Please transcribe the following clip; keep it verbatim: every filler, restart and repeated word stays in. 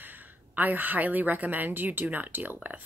I highly recommend you do not deal with.